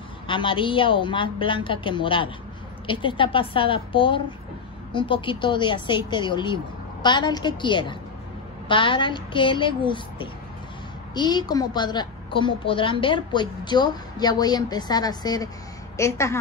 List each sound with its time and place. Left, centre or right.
0.3 s a woman's voice: centre